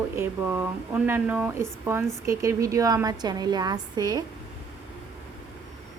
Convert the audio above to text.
এবং অন্যান্য স্পঞ্জ কেকের ভিডিও আমার চ্যানেলে আছে।